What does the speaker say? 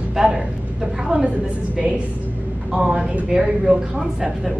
Better. The problem is that this is based on a very real concept that